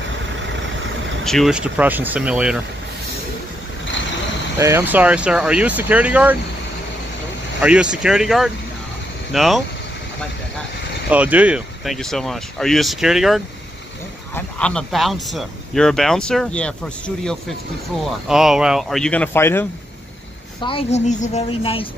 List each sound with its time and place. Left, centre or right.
1.2 s speech: centre
4.6 s speech: centre
7.6 s speech: centre
11.1 s speech: centre
20.6 s speech: left